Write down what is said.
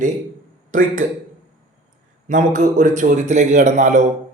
Trick. നമുക്ക് ഒരു ചോദ്യത്തിലേക്ക് കടന്നാലോ?